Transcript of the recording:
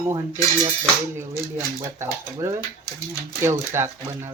મોહન તેદી આપણે વિડીયોમાં બતાવશું, બરાબર? મોહન કેવું શાક બનાવે.